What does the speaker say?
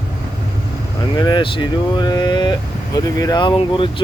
അങ്ങനെ ഷിരൂര് ഒരു വിരാമം കുറിച്ചു.